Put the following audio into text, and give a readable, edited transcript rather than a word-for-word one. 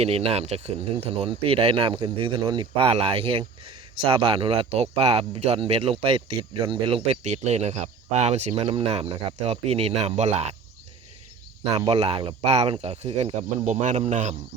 นี่น้ำจะขึ้นถึงถนน ปีใดน้ำขึ้นถึงถนนนี่ปลาหลายแฮง ชาวบ้านเพิ่นว่าตกปลาหย่อนเบ็ดลงไปติด หย่อนเบ็ดลงไปติดเลยนะครับ ปลามันสิมานำน้ำนะครับ แต่ว่าปีนี้น้ำบ่หลาก น้ำบ่หลากแล้วปลามันก็คือกันกับมันบ่มานำน้ำ